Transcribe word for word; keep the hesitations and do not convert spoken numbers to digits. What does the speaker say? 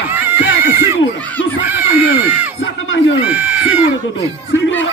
Pega, segura. Não solta mais não. Solta mais não. Segura, Dodô. Segura.